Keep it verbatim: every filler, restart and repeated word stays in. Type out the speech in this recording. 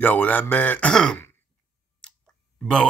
Yo, when that man, bro,